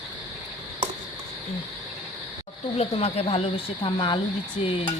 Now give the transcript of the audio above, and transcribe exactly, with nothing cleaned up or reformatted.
কতগুলো তোমাকে ভালোবেসে ঠাম্মা আলু দিচ্ছে।